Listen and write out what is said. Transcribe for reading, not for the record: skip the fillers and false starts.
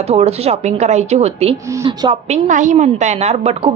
थोडंसं शॉपिंग करायची होती. शॉपिंग नाही म्हणता येणार, बट खूप.